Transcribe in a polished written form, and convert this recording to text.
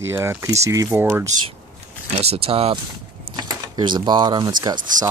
The PCB boards. That's the top. Here's the bottom. It's got the